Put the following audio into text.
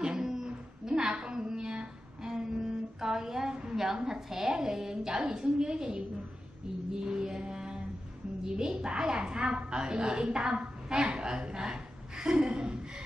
Bữa nào con coi á, dọn sạch sẽ rồi chở gì xuống dưới cho dì biết bả ra làm sao để dì yên tâm ha.